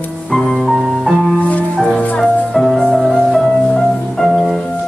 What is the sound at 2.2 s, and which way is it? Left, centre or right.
Music, centre.